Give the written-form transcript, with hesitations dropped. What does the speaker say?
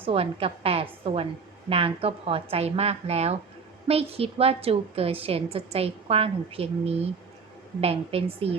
ส่วนกับ8ส่วน นางก็พอใจมากแล้ว ไม่คิดว่าจูเก๋อเฉินจะใจกว้างถึงเพียงนี้ แบ่งเป็นสี่